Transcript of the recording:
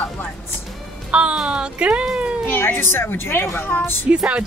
At lunch. Oh, good. I just sat with Jacob at lunch. You sat with